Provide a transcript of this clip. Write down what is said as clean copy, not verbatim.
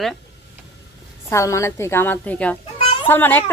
সালমানের থেকে, আমার থেকে। সালমান একটা।